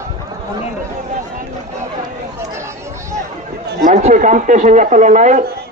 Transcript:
మంచి కాంపిటీషన్ జతలు ఉన్నాయి.